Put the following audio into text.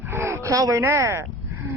เข้าไปแน่